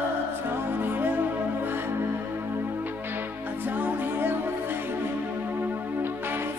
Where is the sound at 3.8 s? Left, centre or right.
Right.